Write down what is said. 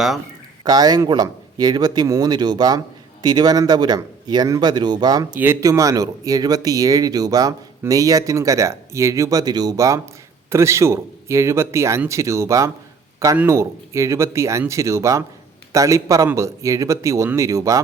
കായംകുളം 73 രൂപ, തിരുവനന്തപുരം 80 രൂപ, ഏറ്റുമാനൂർ 77 രൂപ, നെയ്യാറ്റിൻകര 70 രൂപ, തൃശ്ശൂർ 75 രൂപ, കണ്ണൂർ 75 രൂപ, തളിപ്പറമ്പ് 71 രൂപ.